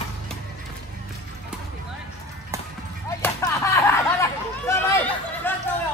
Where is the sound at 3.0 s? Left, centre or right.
Centre.